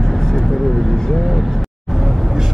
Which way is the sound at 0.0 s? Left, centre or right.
Centre.